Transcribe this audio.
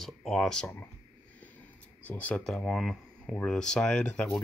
Awesome. So we'll set that one over the side. That will